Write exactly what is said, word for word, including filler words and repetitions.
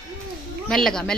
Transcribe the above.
మెల్లగా మెల్ల.